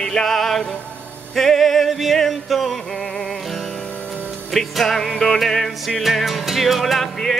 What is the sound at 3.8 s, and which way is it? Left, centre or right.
Music, left.